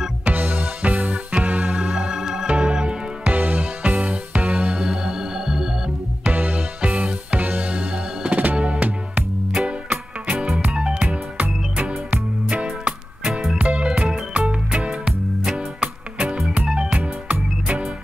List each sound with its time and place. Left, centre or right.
0.2 s music: right
3.3 s music: right; by 5.7 s centre
6.2 s music: right